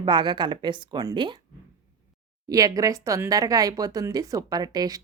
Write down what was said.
బాగా కలిపేసుకోండి. Egg rice తొందరగా అయిపోతుంది, సూపర్ టేస్ట్.